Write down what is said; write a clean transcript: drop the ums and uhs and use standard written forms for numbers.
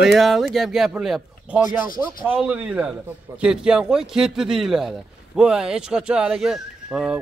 Realni gap gapirilyapti. Qolgan qo'y qoldi deyiladi. Ketgan qo'y ketdi deyiladi. Bu hech qachon haligi.